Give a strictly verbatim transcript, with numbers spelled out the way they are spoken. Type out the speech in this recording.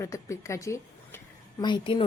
प्रत्येक पिकाची माहिती.